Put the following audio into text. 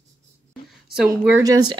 So we're just